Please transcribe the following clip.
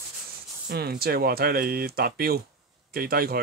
嗯，即係話睇你達標，記低佢。